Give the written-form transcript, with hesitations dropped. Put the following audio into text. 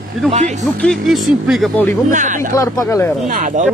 E no que isso implica, Paulinho? Vamos deixar bem claro pra galera. Nada.